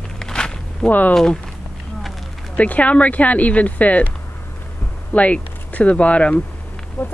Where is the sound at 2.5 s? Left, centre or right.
Left.